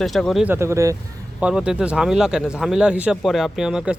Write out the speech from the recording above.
চেষ্টা করি, যাতে করে পরবর্তীতে ঝামেলা কেন, ঝামেলার হিসাব পরে আপনি আমার কাছ।